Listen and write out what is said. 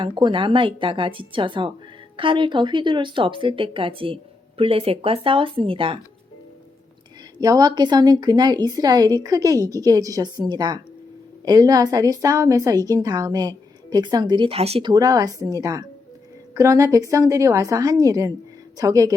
않고 남아있다가 지쳐서 칼을 더 휘두를 수 없을 때까지 블레셋과 싸웠습니다. 여호와께서는 그날 이스라엘이 크게 이기게 해주셨습니다. 엘르아살이 싸움에서 이긴 다음에 백성들이 다시 돌아왔습니다. 그러나 백성들이 와서 한 일은 적에게